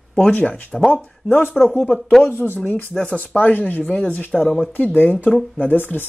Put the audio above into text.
por diante, tá bom? Não se preocupa, todos os links dessas páginas de vendas estarão aqui dentro, na descrição.